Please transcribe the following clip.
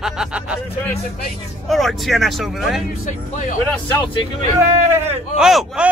All right, TNS over there. Why don't you say playoff? We're not Celtic, are we? Oh,